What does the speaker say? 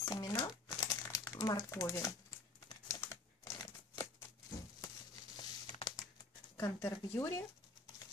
Семена моркови. Кантербьюри.